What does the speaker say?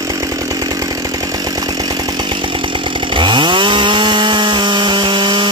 (no speech)